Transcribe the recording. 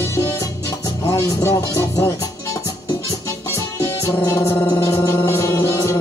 Hard Rock Café.